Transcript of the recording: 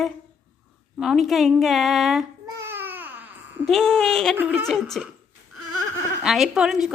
மௌனிகா எங்க? டேய், கண்டுபிடிச்சாச்சு. இப்போ ஒளிஞ்சுக்கோ.